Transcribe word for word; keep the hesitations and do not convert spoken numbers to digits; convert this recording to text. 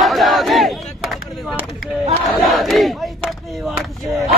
आजादी। आजादी।